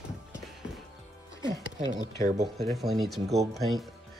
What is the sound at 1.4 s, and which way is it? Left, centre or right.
Music, centre.